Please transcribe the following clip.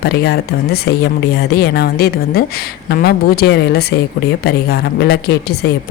பரிகாரத்தை வந்து செய்ய முடியாது. ஏன்னா வந்து இது வந்து நம்ம பூஜை அறையில் செய்யக்கூடிய பரிகாரம், விளக்கேற்றி செய்ய.